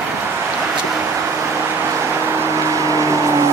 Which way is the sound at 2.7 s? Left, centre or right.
Right.